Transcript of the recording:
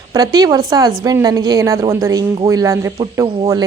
ಪ್ರತಿ ವರ್ಷ ಹಸ್ಬೆಂಡ್ ನನಗೆ ಏನಾದರೂ ಒಂದು ರಿಂಗು ಇಲ್ಲಾಂದರೆ ಪುಟ್ಟು ಓಲೆ.